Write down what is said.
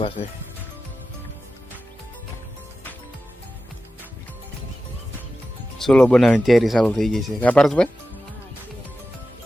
છે. ચૂલો બનાવવાની તૈયારી ચાલુ થઈ ગઈ છે. કા પારસભાઈ?